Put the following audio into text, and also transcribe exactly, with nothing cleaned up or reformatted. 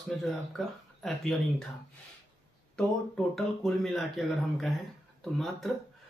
में जो है आपका अपीयरिंग था। तो टोटल कुल मिला के अगर हम कहें तो मात्र।